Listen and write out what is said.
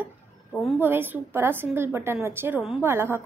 ரொம்பவே சூப்பராக single button வச்சு ரொம்ப அழகாக.